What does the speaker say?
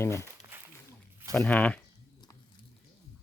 นี่ ปัญหา